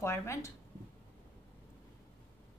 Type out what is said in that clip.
Requirement.